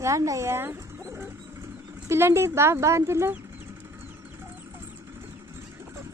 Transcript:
యాండయ్యా పిల్లండి, బా బా అని పిల్ల.